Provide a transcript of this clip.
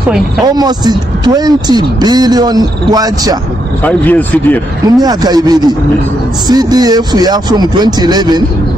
Almost 20 billion kwacha. 5 years CDF. Mu myaka 2. CDF ya from 2011.